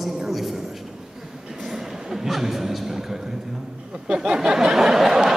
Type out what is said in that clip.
He nearly finished? Usually finish pretty quickly, do you know?